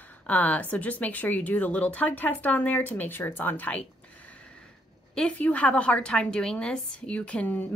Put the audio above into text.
So just make sure you do the little tug test on there to make sure it's on tight. If you have a hard time doing this, you can